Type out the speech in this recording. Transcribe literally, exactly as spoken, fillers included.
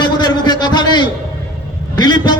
বাবুদের মুখে কথা নেই। দিলীপ বাবু।